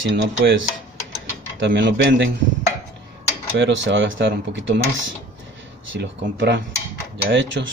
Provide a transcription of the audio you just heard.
Si no, pues también los venden, pero se va a gastar un poquito más si los compra ya hechos.